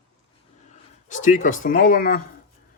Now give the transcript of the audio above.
Стійка встановлена.